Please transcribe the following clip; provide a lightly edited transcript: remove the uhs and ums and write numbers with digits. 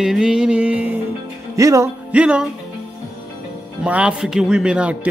You know, my African women out there.